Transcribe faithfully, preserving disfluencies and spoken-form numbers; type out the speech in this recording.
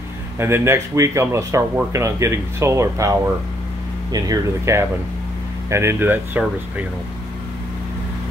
And then next week I'm gonna start working on getting solar power in here to the cabin and into that service panel.